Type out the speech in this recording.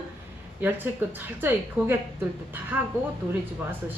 열체크 철저히 고객들도 다 하고 또 우리 집 와서.